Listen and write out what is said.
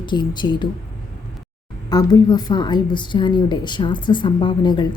ചെയ്തു. അബുൽ വഫ അൽ ബുസ്താനിയുടെ ശാസ്ത്ര സംഭാവനകൾ.